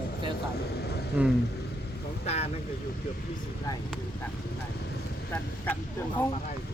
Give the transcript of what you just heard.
แถวสาม อืม ของตานั่นก็อยู่เกือบ20ไร่อยู่ตัดไร่กันจนเอามาไร่